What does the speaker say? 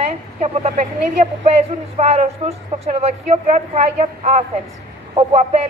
Και από τα παιχνίδια που παίζουν εις βάρος τους στο ξενοδοχείο Grand Hyatt Athens, όπου απέλυσαν.